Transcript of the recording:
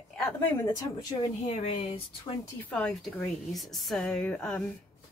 At the moment the temperature in here is 25 degrees, so